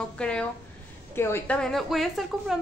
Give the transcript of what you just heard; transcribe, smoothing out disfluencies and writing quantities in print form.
Creo que hoy también voy a estar comprando.